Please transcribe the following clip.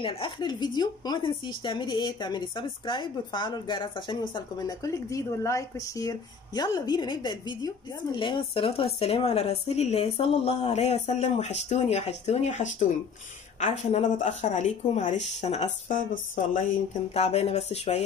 لآخر الفيديو، وما تنسيش تعملي إيه، تعملي subscribe وتفعلوا الجرس عشان يوصلكم منا كل جديد، وال like وال share. يلا بينا نبدا الفيديو. بسم الله والصلاة والسلام على رسول الله صلى الله عليه وسلم. وحشتوني وحشتوني وحشتوني. عارفه ان أنا بتأخر عليكم، معلش أنا اسفه، بس والله يمكن تعبانة بس شوية.